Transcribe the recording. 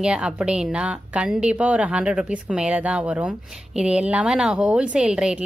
அப்படின்னா கண்டிப்பாக ஒரு 100 ருபீஸ்க்கு மேலே தான் வரும். இது எல்லாமே நான் ஹோல்சேல் ரேட்டில்.